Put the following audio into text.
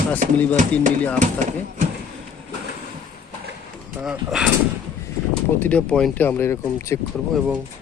5 মিলি বা 3 মিলি আপ থাকে। প্রতিটা পয়েন্টে আমরা এরকম চেক করব এবং।